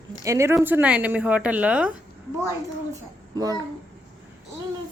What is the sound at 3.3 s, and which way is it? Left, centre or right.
Speech, centre.